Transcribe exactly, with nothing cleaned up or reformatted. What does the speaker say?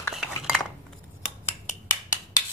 (no speech)